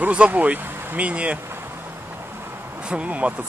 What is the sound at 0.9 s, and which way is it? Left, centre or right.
Speech, right.